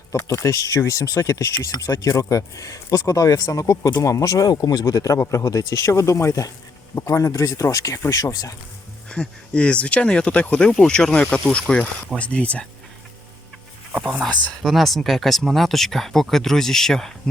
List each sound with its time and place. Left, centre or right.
0.1 s speech: left
1.6 s speech: left
8.1 s speech: left
9.0 s speech: centre
14.0 s speech: centre